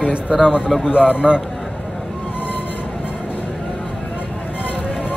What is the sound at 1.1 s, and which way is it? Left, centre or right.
Speech, right.